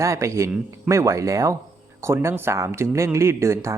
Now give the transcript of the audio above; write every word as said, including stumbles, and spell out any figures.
ได้ไปเห็นไม่ไหวแล้ว คนทั้งสามจึงเร่งรีบเดินทาง